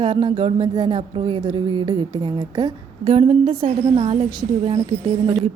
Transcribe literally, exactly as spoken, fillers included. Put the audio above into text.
കാരണം ഗവൺമെൻറ് തന്നെ അപ്രൂവ് ചെയ്തൊരു വീട് കിട്ടി ഞങ്ങൾക്ക്. ഗവൺമെൻറ്റിൻ്റെ സൈഡിൽ നിന്ന് നാല് ലക്ഷം രൂപയാണ് കിട്ടിയതെങ്കിൽ.